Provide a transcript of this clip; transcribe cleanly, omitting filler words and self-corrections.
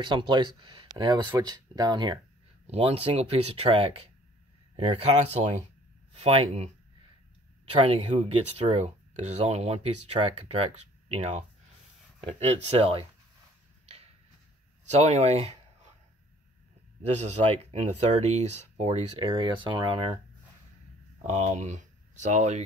Someplace, and they have a switch down here. One single piece of track, and they're constantly fighting, trying to who gets through, because there's only one piece of track, you know, it's silly. So anyway, this is like in the 30s, 40s area, somewhere around there. So you